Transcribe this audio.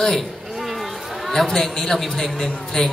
ย แล้วเพลงนี้เรามีเพลงหนึ่งเพลง